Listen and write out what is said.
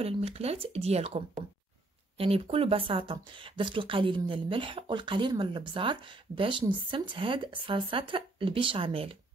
على المقلاة ديالكم. يعني بكل بساطة ضفت القليل من الملح والقليل من البزار باش نسمت هاد صلصه البيشاميل.